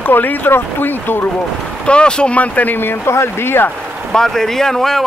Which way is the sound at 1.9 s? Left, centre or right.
Centre.